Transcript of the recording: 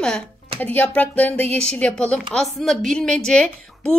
Mi? Hadi yapraklarını da yeşil yapalım. Aslında bilmece bu.